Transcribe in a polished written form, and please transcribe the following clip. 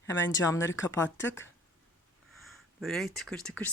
Hemen camları kapattık. Böyle tıkır tıkır.